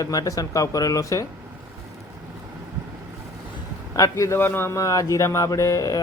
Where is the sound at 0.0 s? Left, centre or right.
Left.